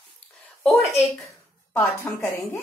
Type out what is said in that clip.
और एक पार्ट हम करेंगे।